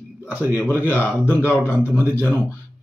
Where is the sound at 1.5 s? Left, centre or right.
Centre.